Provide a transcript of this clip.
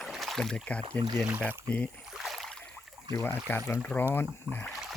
บรรยากาศเย็นๆแบบนี้ หรือว่าอากาศร้อนๆนะ